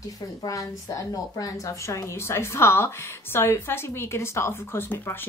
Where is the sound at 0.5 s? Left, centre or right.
Left.